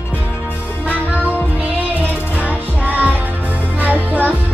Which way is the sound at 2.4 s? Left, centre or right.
Right.